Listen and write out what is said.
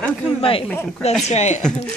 I'm coming back to make him cry. That's right.